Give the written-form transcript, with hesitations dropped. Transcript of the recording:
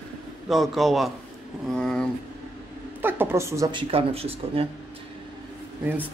Dookoła. Tak po prostu zapsikane wszystko, nie? Więc